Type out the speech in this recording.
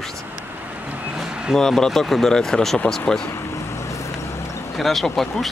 Ну а браток выбирает хорошо поспать. Хорошо покушать.